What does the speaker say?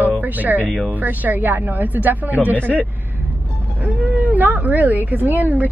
For sure. Make videos. For sure. Yeah, no, it's a definitely You don't miss it? Not really, because me and Rich